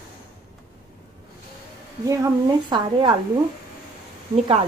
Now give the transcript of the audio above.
ये हमने सारे आलू निकाल।